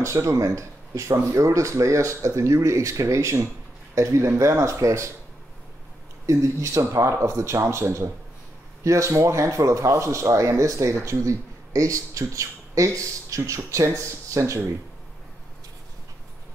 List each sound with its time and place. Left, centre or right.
0.0 s speech: right
6.2 s speech: right
8.8 s speech: right